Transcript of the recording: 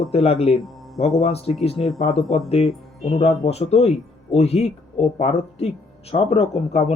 করতে লাগলেন। ভগবান শ্রীকৃষ্ণের পাদপদ্মে অনুরাগ বশতই ঐহিক ও পারত্বিক সব রকম কামনা।